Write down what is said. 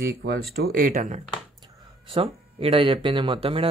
Equals to 8 అన్నాడు. So ఇక్కడ చెప్పింది మొత్తం ఇక్కడ.